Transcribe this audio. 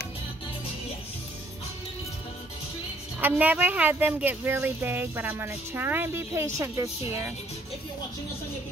I've never had them get really big, but I'm going to try and be patient this year.